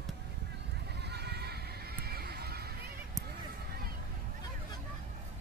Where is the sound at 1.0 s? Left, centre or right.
Right.